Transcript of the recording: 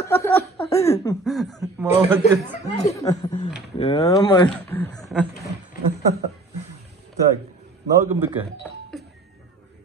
Молодец. Ё-моё. Так, мынау кімдікі?